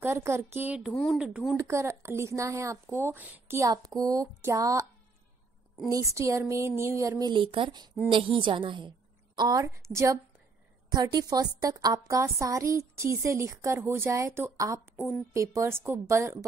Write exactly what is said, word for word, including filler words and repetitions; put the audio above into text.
कर करके ढूंढ ढूंढ कर लिखना है आपको कि आपको क्या नेक्स्ट ईयर में, न्यू ईयर में लेकर नहीं जाना है। और जब थर्टी फर्स्ट तक आपका सारी चीज़ें लिखकर हो जाए तो आप उन पेपर्स को।